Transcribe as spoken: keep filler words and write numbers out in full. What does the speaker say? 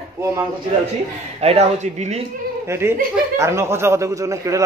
ପୁଅ ମାଂସ ଛିଡ଼ାଉଛି। ଏଇଟା ହଉଛି ବିଲି ଏଠି। ଆର ନଖ ଚକ ଦେଖୁଛ ନା କେଡ଼େ।